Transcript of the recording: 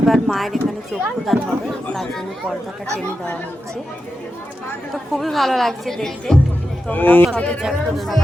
এবার মায়ের এখানে চক্ষুদান হবে, তার জন্য পর্দাটা টেনে দেওয়া হচ্ছে। তো খুবই ভালো লাগছে দেখতে। তোমরা সবাই দেখো।